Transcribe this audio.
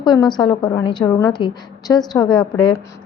કોઈ મસાલો કરવાની જરૂર નથી. જસ્ટ હવે આપણે.